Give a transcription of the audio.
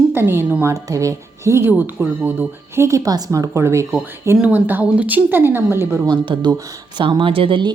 ಚಿಂತನೆಯನ್ನು ಮಾಡ್ತೇವೆ. ಹೇಗೆ ಓದ್ಕೊಳ್ಬೋದು, ಹೇಗೆ ಪಾಸ್ ಮಾಡಿಕೊಳ್ಬೇಕು ಎನ್ನುವಂತಹ ಒಂದು ಚಿಂತನೆ ನಮ್ಮಲ್ಲಿ ಬರುವಂಥದ್ದು. ಸಮಾಜದಲ್ಲಿ.